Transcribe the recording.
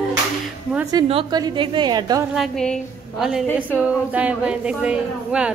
म चाहिँ नक्कली देख्दै यहाँ डर लाग्ने, अलिअलि यसो दायाँ बायाँ देख्दै उहाँ।